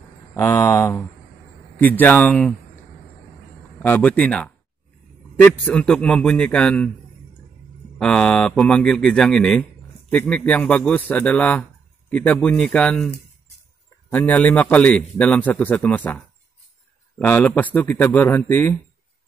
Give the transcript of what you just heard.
kijang betina. Tips untuk membunyikan pemanggil kijang ini, teknik yang bagus adalah kita bunyikan hanya 5 kali dalam satu-satu masa. Lepas tu kita berhenti.